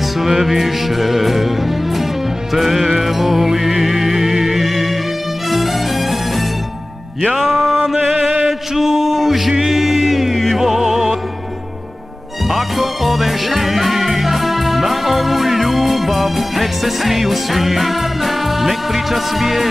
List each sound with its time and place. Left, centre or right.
0.2 s music: centre
7.3 s music: centre
12.4 s music: centre